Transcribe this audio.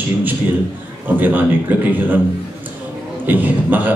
Spiel und wir waren die Glücklicheren. Ich mache